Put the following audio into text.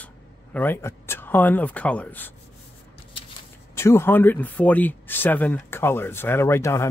All right, a ton of colors. 247 colors. I had to write down how